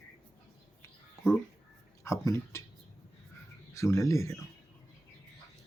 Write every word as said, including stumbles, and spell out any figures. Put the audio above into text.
করুন half minute. Similarly এখানেও।